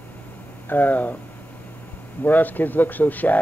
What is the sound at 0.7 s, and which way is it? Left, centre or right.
Speech, left.